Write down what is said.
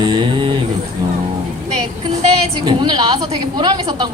네, 그렇군요. 네, 근데 지금 네. 오늘 나와서 되게 보람 있었던.